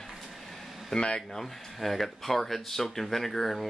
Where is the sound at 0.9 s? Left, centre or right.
Left.